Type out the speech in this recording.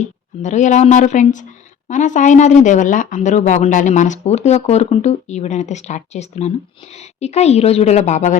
అందరూ ఎలా ఉన్నారు ఫ్రెండ్స్? మన సాయినాథుని దయవల్ల అందరూ బాగుండాలని మనస్ఫూర్తిగా కోరుకుంటూ ఈ వీడియోనైతే స్టార్ట్ చేస్తున్నాను. ఇక ఈరోజు వీడియోలో బాబాగారు